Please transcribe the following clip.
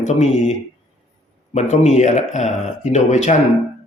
ก็มี innovation.